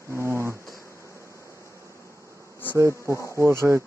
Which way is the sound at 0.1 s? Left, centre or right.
Right.